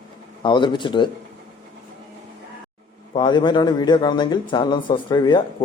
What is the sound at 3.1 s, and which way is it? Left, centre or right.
Speech, centre.